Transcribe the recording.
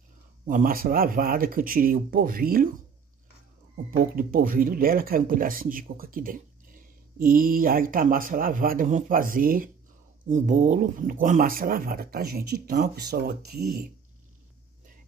Uma massa lavada que eu tirei o polvilho, um pouco do polvilho dela, caiu um pedacinho de coco aqui dentro. E aí tá a massa lavada, vamos fazer um bolo com a massa lavada, tá, gente? Então, pessoal, aqui.